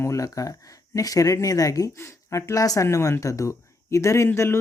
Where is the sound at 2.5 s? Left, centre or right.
Left.